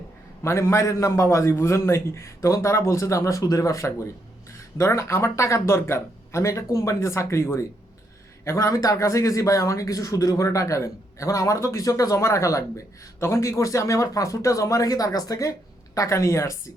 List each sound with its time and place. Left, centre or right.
0.4 s a man's voice: left
8.5 s a man's voice: left